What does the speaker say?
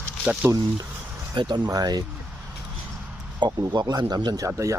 กระตุ้นให้ต้นไม้ ออกลูกออกหลานตามสัญชาตญาณ